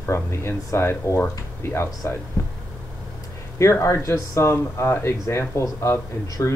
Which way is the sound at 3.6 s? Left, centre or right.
Left.